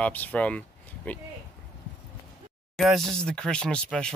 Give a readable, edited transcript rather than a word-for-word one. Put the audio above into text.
From guys, this is the Christmas special.